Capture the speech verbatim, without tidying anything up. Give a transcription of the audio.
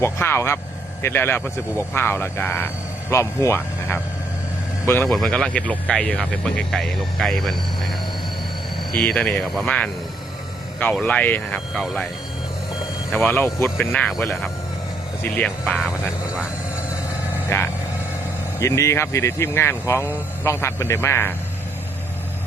บกพร้าวครับเฮ็ดแล้วแล้วเพิ่นสิปลูกบักพร้าวแล้วก็ ล้อมหัวนะครับ เบิ่งแล้วผลเพิ่นกำลังเฮ็ดลกไก่อยู่ครับเห็นเบิ่งไกลๆลกไก่เพิ่นนะครับ ที่ตอนนี้ก็ประมาณ เก้าไร่นะครับเก้าไร่ แต่ว่าเราขุดเป็นหน้าเบิดแหละครับ สิเลี้ยงปลาว่าซั่นเพิ่นว่า ก็ ยินดีครับที่ได้ทีมงานของร่องทัดเพิ่นได้มา